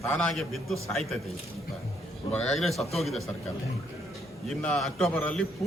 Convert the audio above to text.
ತಾನಾಗೆ ಬಿದ್ದು ಸಾಯ್ತೈತೆ ಅಂತ. ಇವಾಗಲೇ ಸತ್ತೋಗಿದೆ ಸರ್ಕಾರ. ಇನ್ನು ಅಕ್ಟೋಬರಲ್ಲಿ.